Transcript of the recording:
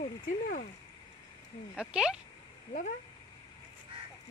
କରୁଛି ନା। ଓକେ। ଲଗା।